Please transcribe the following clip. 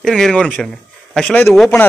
இருங்க இருங்க, ஒரு நிமிஷம் இருங்க. ஆக்சுவலாக இது ஓப்பனாக